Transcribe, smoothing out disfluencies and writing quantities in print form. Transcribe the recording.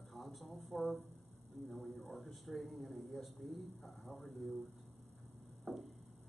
Console for, you know, when you're orchestrating in an ESB? How are you?